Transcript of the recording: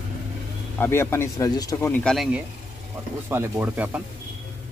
अभी अपन इस रजिस्टर को निकालेंगे और उस वाले बोर्ड पे अपन।